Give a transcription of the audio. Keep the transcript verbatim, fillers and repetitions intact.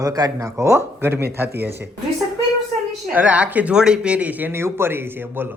હવે કાઢ નાખો હો, ગરમી થતી હશે. ટી-શર્ટ પહેર્યું છે નીચે? અરે, આખી જોડી પહેરી છે, એની ઉપર ય છે, બોલો.